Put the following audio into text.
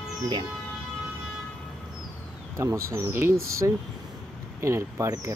Bien, estamos en Lince, en el Parque.